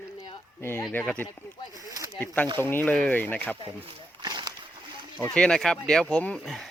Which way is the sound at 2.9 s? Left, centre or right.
Left.